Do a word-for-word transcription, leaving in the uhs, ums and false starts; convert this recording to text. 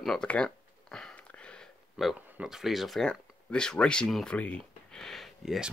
Not the cat. Well, not the fleas off the cat. This racing flea. Yes.